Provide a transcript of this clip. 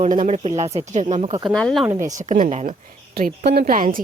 നമ്മുടെ പിള്ളേർ സെറ്റിലും നമുക്കൊക്കെ നല്ലോണം വിശക്കുന്നുണ്ടായിരുന്നു. ട്രിപ്പൊന്നും പ്ലാൻ.